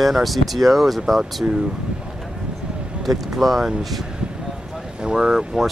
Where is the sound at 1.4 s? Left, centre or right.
Right.